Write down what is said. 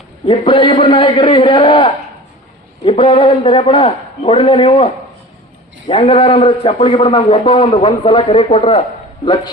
ಇಬ್ರ ಇಬ್ರು ನಾಯಕರಿ ಹಿರಿಯರ ಇಬ್ರ ಅದಾರಲ್ಲ ದರ್ಯಾಪಣ ನೋಡಿಲ್ಲ ನೀವು ಹೆಂಗದಾರ ಅಂದ್ರೆ ಚಪ್ಪಲಿಗೆ ಬಡ್ದಂಗ ಒಬ್ಬ ಒಂದ್ ಸಲ ಕರೆ ಕೊಟ್ರ ಲಕ್ಷ.